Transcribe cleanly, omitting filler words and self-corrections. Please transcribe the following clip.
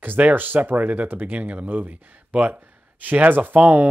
Because they are separated at the beginning of the movie. But she has a phone.